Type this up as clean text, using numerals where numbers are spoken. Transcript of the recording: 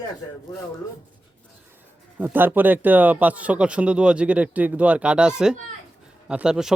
তারপরে একটা পাঁচ সকাল সন্ধ্যা দোয়া জিকির একটি দোয়ার কার্ড আছে। আর তারপর।